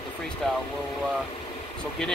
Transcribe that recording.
The freestyle. So get